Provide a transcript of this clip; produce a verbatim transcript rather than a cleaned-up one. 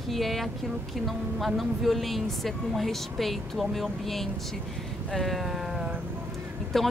Que é aquilo que não, a não violência, com respeito ao meio ambiente. É... Então